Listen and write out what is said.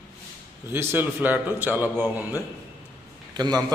Resale flat చాలా బాగుంది. కింద అంతా.